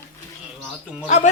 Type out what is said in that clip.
આ.